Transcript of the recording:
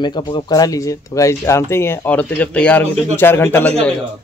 Makeup wake up करा लीजिए। तो गाइस जानते ही हैं औरतें जब तैयार होंगी तो 2-4 घंटा लग जाएगा।